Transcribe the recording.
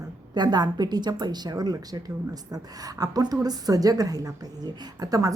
त्या दानपेटीच्या पैशावर लक्ष ठेवून असतात. आपण थोडं सजग राहायला पाहिजे. आता माझं.